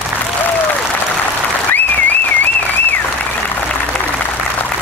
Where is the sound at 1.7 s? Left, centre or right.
Left.